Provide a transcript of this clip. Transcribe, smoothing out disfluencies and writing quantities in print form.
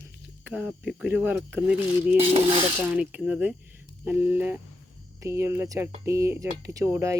കാപ്പിക്കുരു വറുക്കുന്ന രീതിയാണ് ഞാനിവിടെ കാണിക്കുന്നത്. നല്ല തീയുള്ള ചട്ടി ചൂടായി.